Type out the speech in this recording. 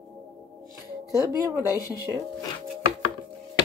Could be a relationship.